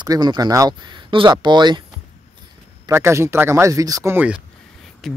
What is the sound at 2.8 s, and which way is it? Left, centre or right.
Speech, centre.